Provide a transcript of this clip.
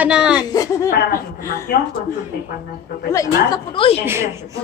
Tanan. Para más información, consulte con nuestro personal Wala, inita po, oy. En renfe.